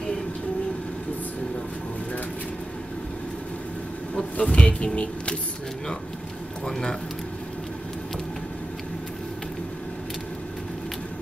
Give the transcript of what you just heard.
ケーキミックスの粉、ホットケーキミックスの粉。